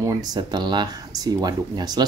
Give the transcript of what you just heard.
Namun setelah si waduknya selesai.